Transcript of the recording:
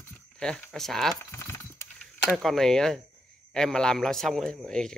Thế có xả. Con này em mà làm là xong ấy.